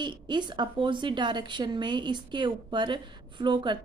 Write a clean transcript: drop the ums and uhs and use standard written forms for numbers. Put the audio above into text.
इस opposite direction में इसके ऊपर फ्लो करता।